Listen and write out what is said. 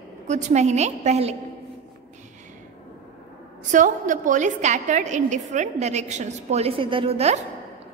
कुछ महीने पहले। So the police scattered in different directions. Police इधर उधर।